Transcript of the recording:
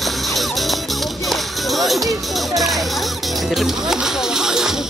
Держи.